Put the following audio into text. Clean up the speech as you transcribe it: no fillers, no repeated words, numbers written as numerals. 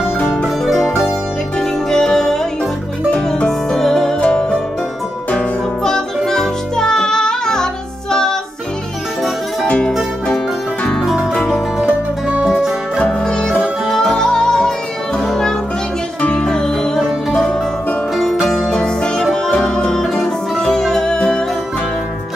Para que ninguém me conheça. Tu podes não estar sozinho. E depois não tenhas medo, eu sei amar em segredo.